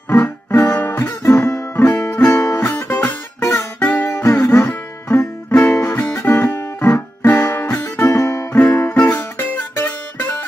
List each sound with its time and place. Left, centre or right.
0.1 s music: left
4.1 s music: left
8.5 s music: left